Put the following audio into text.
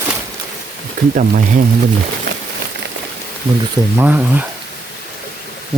ขึ้นต่ำไม้แห้งให้บนเลย มันก็สวยมากนะ